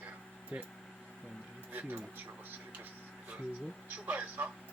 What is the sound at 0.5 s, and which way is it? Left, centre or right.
Speech, right.